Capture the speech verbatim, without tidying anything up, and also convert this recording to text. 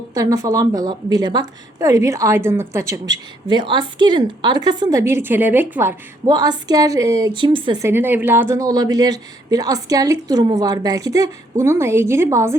Bulutlarına falan bile bak, böyle bir aydınlıkta çıkmış. Ve askerin arkasında bir kelebek var. Bu asker e, kimse senin evladın olabilir. Bir askerlik durumu var belki de. Bununla ilgili bazı